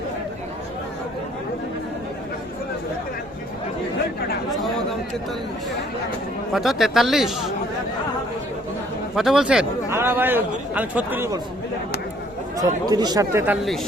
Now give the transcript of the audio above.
কত? 43। কত বলছেন? আমরা ভাই, আমি 36 বলছি। 36 আর 43।